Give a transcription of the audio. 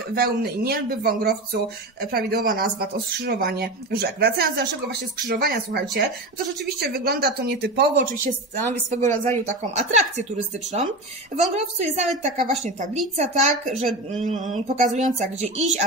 Wełny i Nielby, w Wągrowcu prawidłowa nazwa to skrzyżowanie rzek. Wracając do naszego właśnie skrzyżowania, słuchajcie, to rzeczywiście wygląda to nietypowo, oczywiście stanowi swego rodzaju taką atrakcję turystyczną. W Wągrowcu jest nawet taka właśnie tablica, tak, że pokazująca gdzie iść, a